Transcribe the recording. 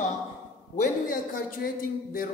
When we are calculating the